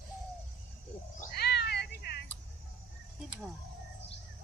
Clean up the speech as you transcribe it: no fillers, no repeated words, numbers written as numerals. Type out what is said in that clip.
কি হয়?